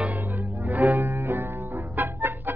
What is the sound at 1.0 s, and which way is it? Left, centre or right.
Music, right.